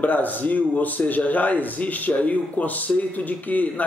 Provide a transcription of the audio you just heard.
Brasil, ou seja, já existe aí o conceito de que